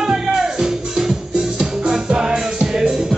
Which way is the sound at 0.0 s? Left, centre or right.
Centre.